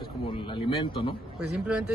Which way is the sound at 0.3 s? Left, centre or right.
Centre.